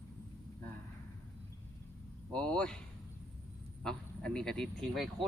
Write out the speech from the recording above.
โอ้ย เอา อันนี้ก็สิทิ้งไว้โค